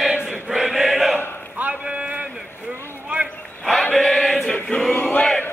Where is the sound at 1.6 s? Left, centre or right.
Right.